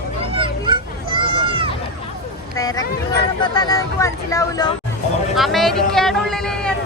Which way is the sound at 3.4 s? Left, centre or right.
Centre.